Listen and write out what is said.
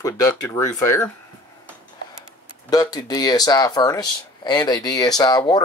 With ducted roof air, ducted DSI furnace, and a DSI water.